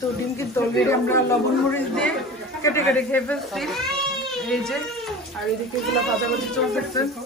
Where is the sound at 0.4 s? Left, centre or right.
Centre.